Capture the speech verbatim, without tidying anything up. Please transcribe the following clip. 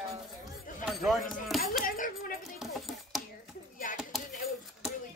Come on, Jordan. I remember whenever they played that here. Yeah, because then it was really.